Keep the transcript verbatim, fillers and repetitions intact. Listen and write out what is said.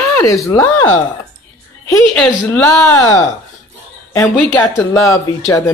God is love. He is love. And we got to love each other.